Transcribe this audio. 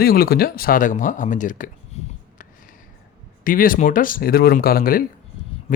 இவங்களுக்கு கொஞ்சம் சாதகமாக அமைஞ்சிருக்கு. டிவிஎஸ் மோட்டார்ஸ் எதிர்வரும் காலங்களில்.